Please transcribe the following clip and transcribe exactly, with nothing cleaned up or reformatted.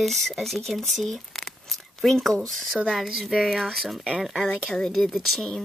As you can see, wrinkles, so that is very awesome, and I like how they did the chain.